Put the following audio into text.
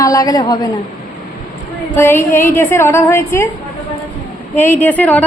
না লাগালে হবে না। তো এই ড্রেসের অর্ডার হয়েছে, এই ড্রেসের অর্ডার।